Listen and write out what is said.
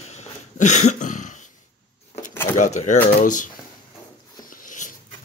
I got the arrows.